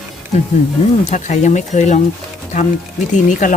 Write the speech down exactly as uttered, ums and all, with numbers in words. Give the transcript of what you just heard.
อื้อหือถ้าใครยังไม่เคยลองทำวิธีนี้ก็ลอง